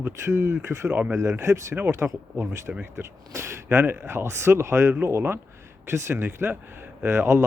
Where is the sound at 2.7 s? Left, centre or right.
Centre.